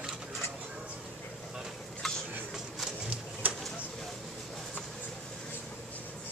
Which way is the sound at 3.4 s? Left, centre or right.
Right.